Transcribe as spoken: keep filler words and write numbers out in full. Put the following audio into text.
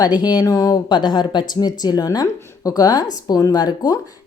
పదిహేను పదహారు పచ్చిమిర్చిలోన ఒక స్పూన్ వరకు.